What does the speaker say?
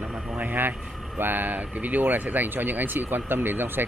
Năm 2022. Và cái video này sẽ dành cho những anh chị quan tâm đến dòng xe.